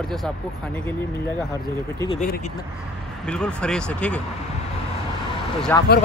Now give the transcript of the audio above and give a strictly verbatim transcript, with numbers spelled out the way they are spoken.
ज़बरदस्त आपको खाने के लिए मिल जाएगा हर जगह पे, ठीक है। देख रहे कितना बिल्कुल फ्रेश है, ठीक है। तो जाफ़र।